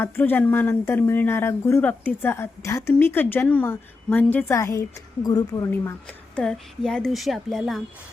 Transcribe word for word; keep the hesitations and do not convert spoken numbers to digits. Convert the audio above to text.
मातृजन्मानंतर मिळणारा गुरुप्राप्तीचा आध्यात्मिक जन्म म्हणजेच आहे गुरुपौर्णिमा. तर या दिवशी आपल्याला.